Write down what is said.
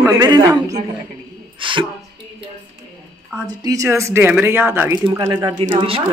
मेरे नाम की। आज टीचर्स डे है, मेरे याद आ गई थी, मखा ले दादी ने विश कर।